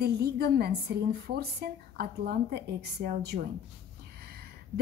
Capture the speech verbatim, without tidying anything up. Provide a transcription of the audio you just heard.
The ligaments reinforcing atlantoaxial joint.